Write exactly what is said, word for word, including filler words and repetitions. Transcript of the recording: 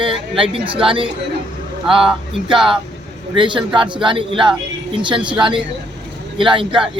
Lightings కానీ, ఇంకా ration cards కానీ, ఇలా పెన్షన్స్ కానీ, ఇలా ఇంకా.